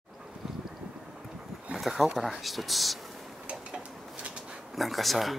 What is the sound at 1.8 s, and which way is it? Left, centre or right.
Speech, centre.